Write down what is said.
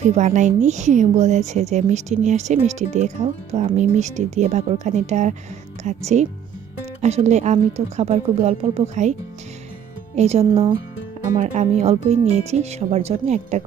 বানাইনি, বলেছে যে মিষ্টি নিয়ে আসছে, মিষ্টি দিয়ে খাও। তো আমি মিষ্টি দিয়ে বাকরখানিটা খাচ্ছি। আসলে আমি তো খাবার খুবই অল্প অল্প খাই, এই জন্য আমি অল্পই নিয়েছি, সবার জন্য একটা।